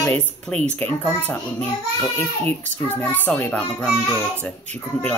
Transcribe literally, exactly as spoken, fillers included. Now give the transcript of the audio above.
Is, please get in contact with me. But if you, excuse me, I'm sorry about my granddaughter. She couldn't be